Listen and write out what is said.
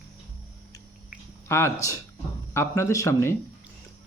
আজ আপনাদের সামনে।